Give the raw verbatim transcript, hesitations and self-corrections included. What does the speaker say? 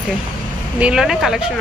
Okay, దీనిలోనే collection.